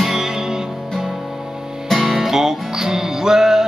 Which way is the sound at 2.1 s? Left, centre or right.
Centre.